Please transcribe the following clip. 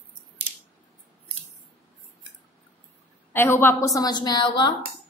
I hope आपको समझ में आया होगा।